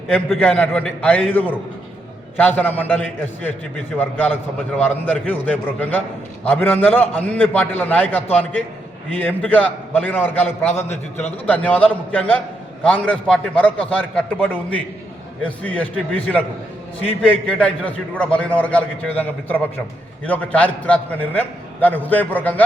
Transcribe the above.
ఎంపికైనటువంటి 5గురు శాసన మండలి SC, ST, BC వర్గాలకు సంబంధించిన వారందరికీ హృదయపూర్వకంగా అభినందనలు. అన్ని పార్టీల నాయకత్వానికి ఈ ఎంపిక బలహీన వర్గాలకు ప్రాధాన్యత ఇచ్చినందుకు ధన్యవాదాలు. ముఖ్యంగా కాంగ్రెస్ పార్టీ మరొకసారి కట్టుబడి ఉంది ఎస్సీ, ఎస్టీ, బీసీలకు. సిపిఐ కేటాయించిన సీటు కూడా బలహీన వర్గాలకు ఇచ్చే విధంగా మిత్రపక్షం. ఇది ఒక చారిత్రాత్మక నిర్ణయం. దాన్ని హృదయపూర్వకంగా.